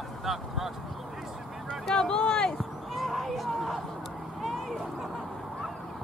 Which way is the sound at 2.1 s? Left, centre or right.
Left.